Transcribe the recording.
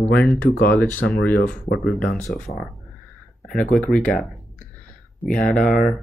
WhenToCollege summary of what we've done so far. And a quick recap. We had our